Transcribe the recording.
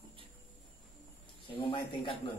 Sing omahe tingkat lho.